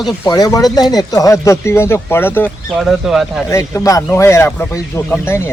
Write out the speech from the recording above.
તો પડે બળે જ નહીં ને, એક તો હથ ધોતી હોય તો પડે તો. પડે તો વાત સાચી. અરે એક તો બહારનું હોય યાર, આપણે પછી જોખમ થાય ને.